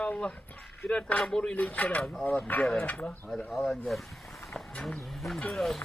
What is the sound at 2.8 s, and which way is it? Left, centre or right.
Speech, left.